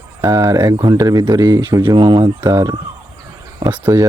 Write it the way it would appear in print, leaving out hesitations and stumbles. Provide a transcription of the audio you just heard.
আর 1 ঘন্টার ভিতরেই সূর্য মামা তার অস্ত।